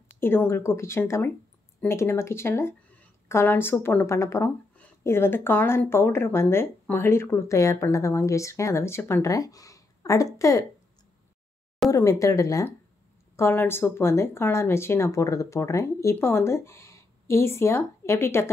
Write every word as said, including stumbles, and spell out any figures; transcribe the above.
இது உங்கள் கிச்சன் தமிழ். இன்றைக்கி நம்ம கிச்சனில் காளான் சூப் ஒன்று பண்ண போகிறோம். இது வந்து காளான் பவுடர் வந்து மகளிர் குழு தயார் பண்ணதை வாங்கி வச்சுருக்கேன், அதை வச்சு பண்ணுறேன். அடுத்த ஒரு மெத்தடில் காளான் சூப் வந்து காளான் வச்சு நான் போடுறது போடுறேன். இப்போ வந்து ஈஸியாக எப்படி டக்கு.